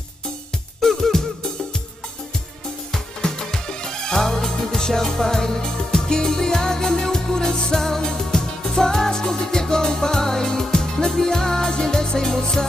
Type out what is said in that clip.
Há um líquido de champanhe que embriaga meu coração, faz com que te acompanhe na viagem dessa emoção.